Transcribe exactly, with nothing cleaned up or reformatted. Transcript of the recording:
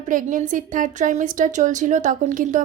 প্রেগনেন্সির third trimester চলছিল, তখন কিন্তু।